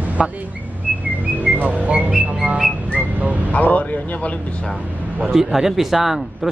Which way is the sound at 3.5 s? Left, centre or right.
Left.